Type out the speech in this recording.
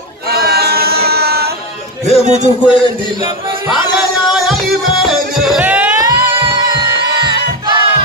E bu tukwendila. Ale yaya ibene.